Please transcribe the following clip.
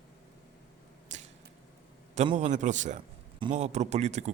Та мова не про це. Мова про політику.